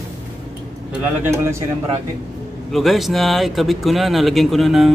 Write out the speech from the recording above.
So lalagyan ko lang siya ng bracket. Hello guys, na ikabit ko na, nalagyan ko na ng